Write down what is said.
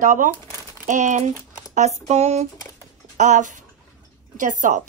Adobo and a spoon of just salt.